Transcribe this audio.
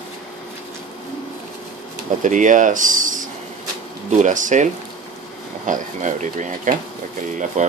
Baterías Duracell. Déjame abrir bien acá para que la pueda.